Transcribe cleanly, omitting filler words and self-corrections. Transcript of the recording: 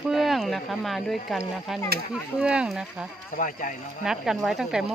เฟื่องนะคะมาด้วยกันนะคะนี่พี่เฟื่องนะคะ สบายใจเนาะ นัดกันไว้ตั้งแต่เมื่อ